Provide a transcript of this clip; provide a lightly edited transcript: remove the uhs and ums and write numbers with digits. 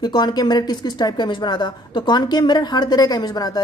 कि concave mirror किस किस टाइप का इमेज बनाता है। तो कॉनकेव मिरर हर तरह का इमेज बनाता है।